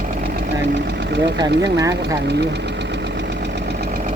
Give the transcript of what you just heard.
ข้างนี้ยังหนากว่าข้างนี้อยู่